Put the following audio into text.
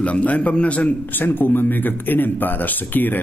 No enpä minä sen kummemmin enempää tässä.